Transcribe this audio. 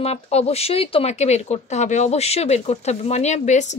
মাপ অবশ্যই তোমাকে বের করতে হবে, অবশ্যই বের করতে হবে। মানে বেস্ট।